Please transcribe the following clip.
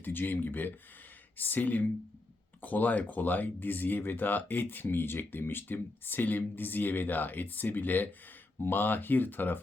Belirteceğim gibi Selim kolay kolay diziye veda etmeyecek demiştim. Selim diziye veda etse bile Mahir tarafından